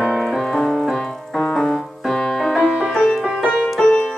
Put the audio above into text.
(no speech)